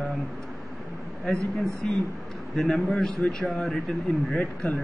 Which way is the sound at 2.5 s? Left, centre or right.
Centre.